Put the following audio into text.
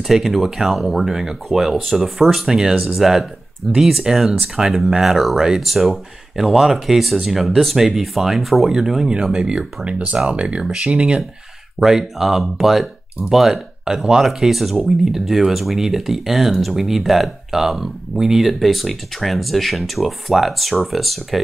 Take into account when we're doing a coil. So the first thing is that these ends kind of matter, right? So in a lot of cases, you know, this may be fine for what you're doing. You know, maybe you're printing this out, maybe you're machining it, right? But in a lot of cases, what we need to do is we need at the ends, we need that, we need it basically to transition to a flat surface, okay?